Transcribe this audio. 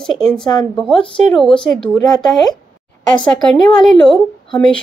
से इंसान बहुत से रोगों से दूर रहता है। ऐसा करने वाले लोग हमेशा।